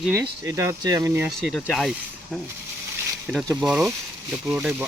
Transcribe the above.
জিনিস এটা হচ্ছে আমি নিয়ে আসছি, এটা হচ্ছে আইস। হ্যাঁ, এটা হচ্ছে বরফ, এটা পুরোটাই।